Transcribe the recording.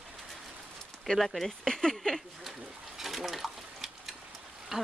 Good luck with this. Oh.